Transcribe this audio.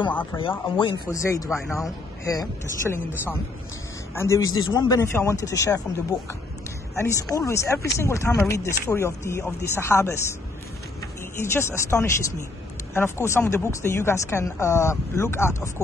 Jumu'ah prayer. I'm waiting for Zaid right now, here, just chilling in the sun. And there is this one benefit I wanted to share from the book. And it's always, every single time I read the story of the Sahabas, it just astonishes me. And of course, some of the books that you guys can look at, of course.